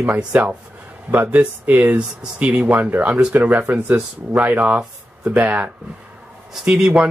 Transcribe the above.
Myself. But this is Stevie Wonder. I'm just going to reference this right off the bat. Stevie Wonder.